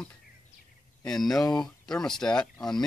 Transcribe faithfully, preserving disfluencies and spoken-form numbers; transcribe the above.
And no thermostat on me.